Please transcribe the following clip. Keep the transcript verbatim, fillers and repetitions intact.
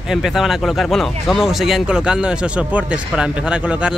Empezaban a colocar, bueno, cómo seguían colocando esos soportes para empezar a colocar.